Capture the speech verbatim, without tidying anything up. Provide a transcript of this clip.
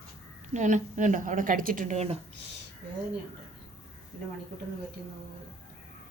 ഞാൻ ഇതുണ്ടോ, അവിടെ കടിച്ചിട്ടുണ്ട് കണ്ടോ, വേദനയുണ്ട്. എന്റെ മണിക്കുട്ടന് പറ്റുന്ന പോലെ.